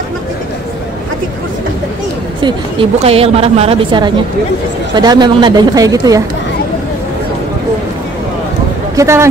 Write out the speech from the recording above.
Si ibu kayak yang marah-marah bicaranya. Padahal memang nadanya kayak gitu ya. Kita.